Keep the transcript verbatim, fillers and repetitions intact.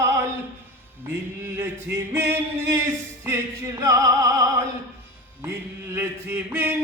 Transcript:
Milletimin istiklal, milletimin.